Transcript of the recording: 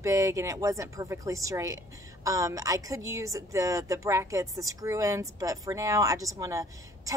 Big and it wasn't perfectly straight. I could use the brackets, the screw-ins, but for now I just want to